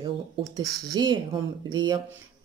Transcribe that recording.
وتشجيعهم ليا.